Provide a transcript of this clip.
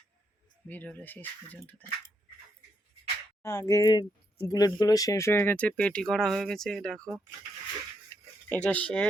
ভিডিওটা শেষ পর্যন্ত দেখো। আগে বুলেটগুলো শেষ হয়ে গেছে, পেটি করা হয়ে গেছে, দেখো এটা শেষ।